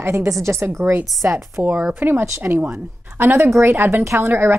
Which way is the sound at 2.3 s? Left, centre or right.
Right.